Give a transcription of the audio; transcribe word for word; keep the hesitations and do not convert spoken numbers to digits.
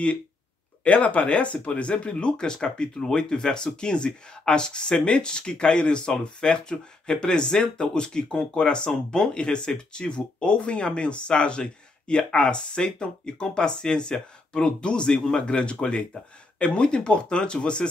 Ela aparece, por exemplo, em Lucas capítulo oito, verso quinze. As sementes que caíram em solo fértil representam os que com o coração bom e receptivo ouvem a mensagem e a aceitam e com paciência produzem uma grande colheita. É muito importante você